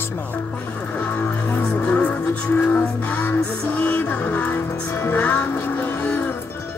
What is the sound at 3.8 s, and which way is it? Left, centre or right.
Music, centre.